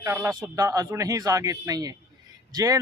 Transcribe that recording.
सरकारला सुद्धा अजूनही जाग येत नाही आहे. जे.